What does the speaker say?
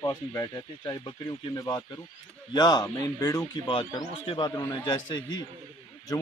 पास में बैठे थे, चाहे बकरियों की मैं बात करूं या मैं इन भेड़ों की बात करूं। उसके बाद उन्होंने जैसे ही।